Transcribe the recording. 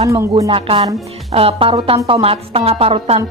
Menggunakan parutan tomat, setengah parutan.